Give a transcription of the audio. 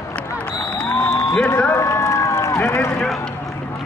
It's up, and it's good.